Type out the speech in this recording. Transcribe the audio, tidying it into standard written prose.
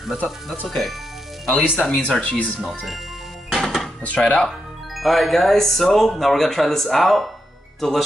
But that's okay. At least that means our cheese is melted. Let's try it out. All right guys, so now we're gonna try this out. Delicious.